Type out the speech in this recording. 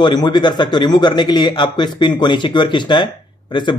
Remove भी कर सकते हो। रिमूव करने के लिए आपको इस पिन को नीचे की ओर खींचना है और इसे।